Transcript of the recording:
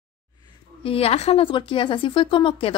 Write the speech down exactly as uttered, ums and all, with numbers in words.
Y aja las huerquillas, así fue como quedó.